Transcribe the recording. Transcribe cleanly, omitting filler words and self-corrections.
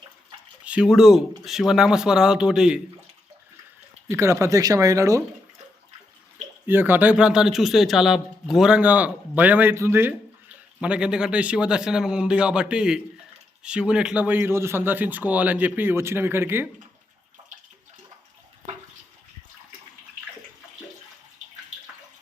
శివుడు శివనామస్వరాలతోటి ఇక్కడ ప్రత్యక్షమైనాడు. ఈ యొక్క అటవీ ప్రాంతాన్ని చూస్తే చాలా ఘోరంగా భయం అవుతుంది మనకి, ఎందుకంటే శివ దర్శనం ఉంది కాబట్టి శివుని ఎట్లా పోయి ఈరోజు సందర్శించుకోవాలని చెప్పి వచ్చినాం ఇక్కడికి.